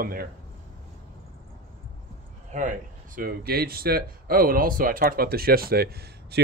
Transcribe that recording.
There. All right, so gauge set. Oh, and also I talked about this yesterday. See